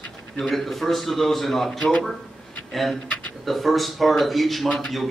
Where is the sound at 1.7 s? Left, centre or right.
Left.